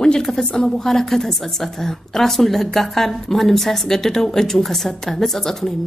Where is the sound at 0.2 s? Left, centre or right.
Centre.